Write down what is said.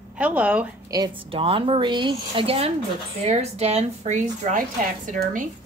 Hello, it's Dawn Marie again with Bear's Den Freeze Dry Taxidermy.